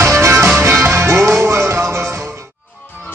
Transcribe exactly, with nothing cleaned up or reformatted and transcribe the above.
Oh, and I must.